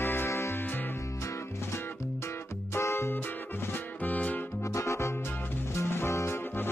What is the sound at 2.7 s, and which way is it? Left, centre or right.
Music, left.